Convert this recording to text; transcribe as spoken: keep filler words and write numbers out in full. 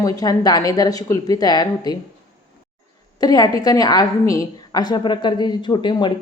छान दाणेदार अशी कुल्फी तयार होते. तर या ठिकाणी आज मी अशा प्रकारचे जे छोटे मडके.